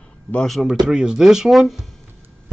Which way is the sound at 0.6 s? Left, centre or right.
Centre.